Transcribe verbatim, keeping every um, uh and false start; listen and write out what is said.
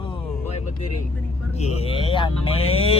കോയമ്പത്തൂര്. ഏ അണ്ണേ.